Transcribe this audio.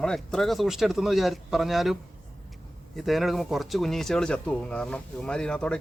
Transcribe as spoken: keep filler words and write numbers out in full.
നമ്മൾ എത്രയൊക്കെ സൂക്ഷിച്ചെടുത്തെന്ന് വിചാരി പറഞ്ഞാലും ഈ തേനെടുക്കുമ്പോൾ കുറച്ച് കുഞ്ഞീച്ചകൾ ചത്തുപോകും. കാരണം ഇവന്മാർ ഇതിനകത്തോടെ.